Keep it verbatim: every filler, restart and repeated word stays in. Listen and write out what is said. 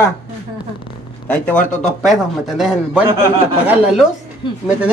Ahí te voy a dar dos pesos, me tenés el vuelto, hay que pagar la luz, me tenés.